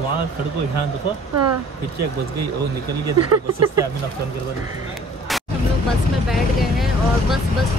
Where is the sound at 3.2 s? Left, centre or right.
Right.